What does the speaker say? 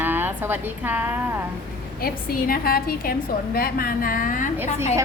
สวัสดีค่ะ FC นะคะที่แคมป์สวนแวะมานะ FC ถ้าใคร